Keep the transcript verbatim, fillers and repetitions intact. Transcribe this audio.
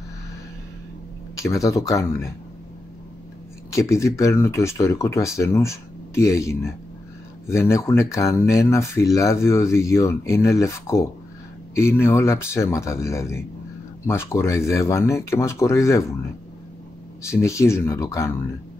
Και μετά το κάνουνε. Και επειδή παίρνουν το ιστορικό του ασθενούς, τι έγινε; Δεν έχουνε κανένα φυλλάδιο οδηγιών, είναι λευκό. Είναι όλα ψέματα δηλαδή. Μας κοροϊδεύανε και μας κοροϊδεύουνε. Συνεχίζουν να το κάνουνε.